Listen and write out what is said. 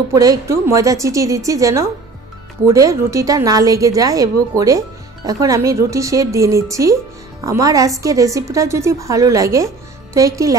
উপরে একটু ময়দা ছিটিয়ে দিচ্ছি যেন পুড়ে রুটিটা না লেগে যায়। এবং করে এখন আমি রুটি শেপ দিয়ে নিচ্ছি। আমার আজকে রেসিপিটা যদি ভালো লাগে তো একটি